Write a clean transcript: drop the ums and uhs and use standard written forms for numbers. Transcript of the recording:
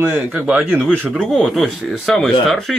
Как бы один выше другого, то есть самый старший.